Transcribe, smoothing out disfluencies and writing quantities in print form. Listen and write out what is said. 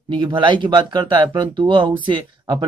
की भलाई की बात करता है, परंतु वह उसे अपने।